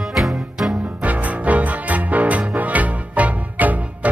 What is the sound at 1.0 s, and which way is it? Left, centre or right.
Music, right.